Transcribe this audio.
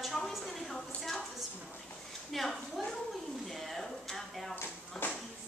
Charlie's going to help us out this morning. Now, what do we know about monkeys?